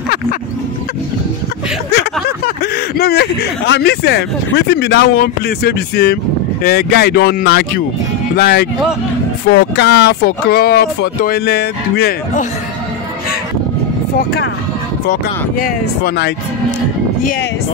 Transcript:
No, I mean say, wetin be that one place wey be say guy don knack you? Like for car, for club, for toilet, where? For car. For car? Yes. For night? Yes.